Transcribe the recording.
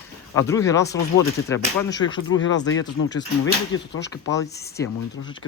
А другий раз розводити треба. Певно, що якщо другий раз даєте знову в чистому вигляді, то трошки палить систему, він трошечки.